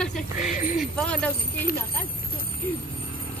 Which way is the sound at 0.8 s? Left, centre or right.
Centre.